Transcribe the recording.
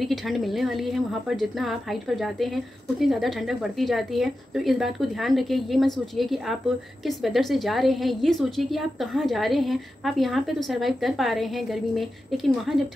की ठंड मिलने वाली है। वहाँ पर जितना आप हाइट पर जाते हैं उतनी ज़्यादा ठंडक बढ़ती जाती है। तो इस बात को ध्यान रखिए, ये मत सोचिए कि आप किस वेदर से जा रहे हैं, ये सोचिए कि आप कहाँ जा रहे हैं। आप यहाँ पे तो सर्वाइव कर पा रहे हैं गर्मी में, लेकिन वहाँ जब